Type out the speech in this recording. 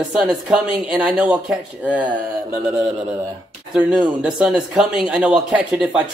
The sun is coming and I know I'll catch it. Afternoon. The sun is coming. I know I'll catch it if I